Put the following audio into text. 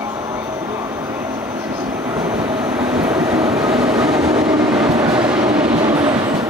(no speech)